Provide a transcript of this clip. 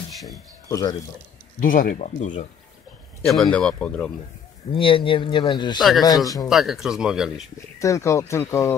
Dzisiaj. Duża ryba. Duża ryba. Duża. Ja będę łapał drobny. Nie będziesz się męczył. Tak jak rozmawialiśmy. Tylko.